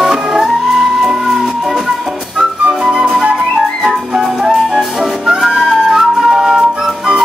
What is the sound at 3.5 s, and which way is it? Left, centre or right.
Music, centre.